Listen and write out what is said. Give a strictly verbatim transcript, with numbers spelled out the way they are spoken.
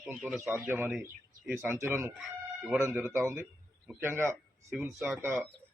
ప్రభుత్వంతోనే సాధ్యమని ఈ సంచులను ఇవ్వడం జరుగుతూ ఉంది. ముఖ్యంగా సివిల్ శాఖ.